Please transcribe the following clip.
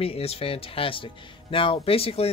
Is fantastic. Now, basically,